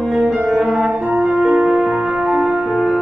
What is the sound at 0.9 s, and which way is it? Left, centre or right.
Music, right.